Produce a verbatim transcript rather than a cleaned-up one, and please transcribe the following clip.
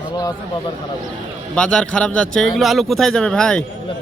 বাজার খারাপ যাচ্ছে। এগুলো আলু কোথায় যাবে ভাই?